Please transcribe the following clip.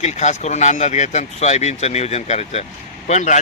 खास करून अंदाज घ्यायचा आणि सोयाबीनचं नियोजन करायचं. पण.